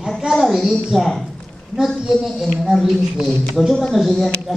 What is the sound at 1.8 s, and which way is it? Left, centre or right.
Speech, centre.